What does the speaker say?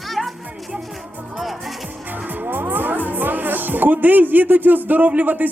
Куди їдуть оздоровлюватись?